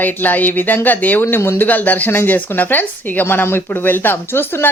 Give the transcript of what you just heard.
ఇట్లా ఈ విధంగా దేవుణ్ణి ముందుగా దర్శనం చేసుకున్నా ఫ్రెండ్స్. ఇక మనం ఇప్పుడు వెళ్తాం. చూస్తున్నారు.